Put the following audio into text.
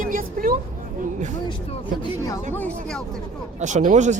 Я сплю? Ну и что? Ты снял. Ну и снял ты что? А що, не можна?